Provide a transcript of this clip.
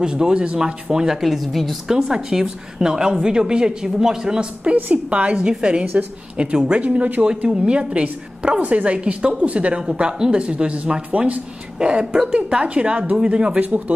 Os dois smartphones, aqueles vídeos cansativos. Não, é um vídeo objetivo mostrando as principais diferenças entre o Redmi Note 8 e o Mi A3. Para vocês aí que estão considerando comprar um desses dois smartphones, para eu tentar tirar a dúvida de uma vez por todas.